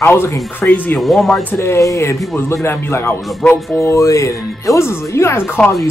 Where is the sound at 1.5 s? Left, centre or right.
Left.